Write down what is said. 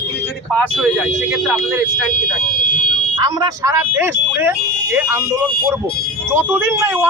বিল যদি পাস হয়ে যায়, সেক্ষেত্রে আপনাদের স্ট্যান্ড কি থাকবে? আমরা সারা দেশ জুড়ে এ আন্দোলন করব যতদিন না।